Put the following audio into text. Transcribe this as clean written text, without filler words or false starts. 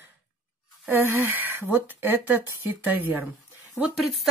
Вот этот фитоверм. Вот представьте.